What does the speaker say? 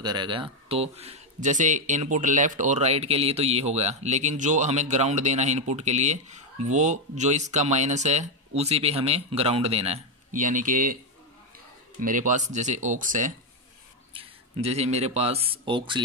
रह गया। तो जैसे इनपुट लेफ्ट और राइट के लिए तो ये हो गया, लेकिन जो हमें ग्राउंड देना है इनपुट के लिए, वो जो इसका माइनस है उसी पे हमें ग्राउंड देना है। यानी कि मेरे पास जैसे ऑक्स है, जैसे मेरे पास ऑक्स।